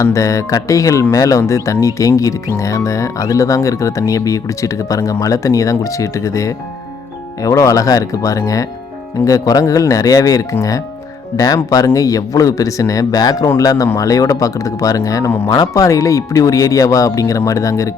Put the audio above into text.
அந்த கட்டைகள் மேலே வந்து தண்ணி தேங்கி இருக்குங்க. அந்த அதில் தாங்க இருக்கிற தண்ணி அப்படியே குடிச்சிட்டு இருக்கு பாருங்கள். மழை தண்ணியை தான் குடிச்சிக்கிட்டு இருக்குது. எவ்வளோ அழகாக இருக்குது பாருங்கள். இங்கே குரங்குகள் நிறையாவே இருக்குங்க. டேம் பாருங்கள் எவ்வளோ பெருசுன்னு. பேக்ரவுண்டில் அந்த மலையோட பார்க்குறதுக்கு பாருங்கள். நம்ம மணப்பாறையில் இப்படி ஒரு ஏரியாவா அப்படிங்கிற மாதிரி தாங்க இருக்குது.